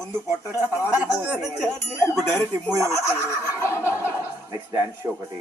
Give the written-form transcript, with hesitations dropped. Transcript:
ముందు పొట్ట వచ్చి తర్వాత ఇమ్ము వచ్చేవాడు. ఇప్పుడు డైరెక్ట్ ఇమ్ము వచ్చాడు. Next dance show ఒకటి.